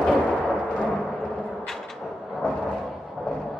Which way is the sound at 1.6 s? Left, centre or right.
Centre.